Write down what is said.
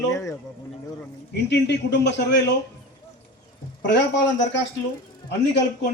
ఇంటింటి కుటుంబ సర్వేలో ప్రజాపాలన దరఖాస్తులు అన్నీ కలుపుకొని.